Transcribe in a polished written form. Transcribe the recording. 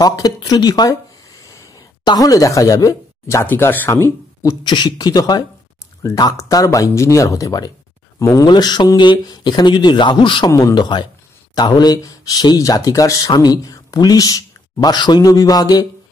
স্বক্ষেত্রদি হয়, তাহলে দেখা যাবে জাতিকার স্বামী উচ্চশিক্ষিত হয়, ডাক্তার বা ইঞ্জিনিয়ার হতে পারে। মঙ্গলের সঙ্গে এখানে যদি রাহুর সম্বন্ধ হয়, তাহলে সেই জাতিকার স্বামী পুলিশ বা সৈন্য বিভাগে।